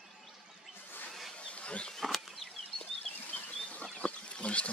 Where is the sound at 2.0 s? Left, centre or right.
Centre.